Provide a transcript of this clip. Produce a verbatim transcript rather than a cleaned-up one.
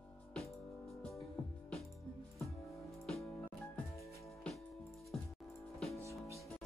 Swap seats.